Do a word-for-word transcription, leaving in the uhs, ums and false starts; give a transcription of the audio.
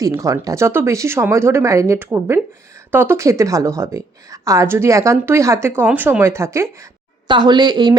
তিন ঘন্টা। যত বেশি সময় ধরে ম্যারিনেট করবেন তত খেতে ভালো হবে। আর যদি একান্তই হাতে কম সময় থাকে তাহলে এই।